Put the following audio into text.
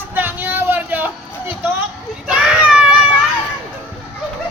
Isda ang yawar dya. Itok! Itok!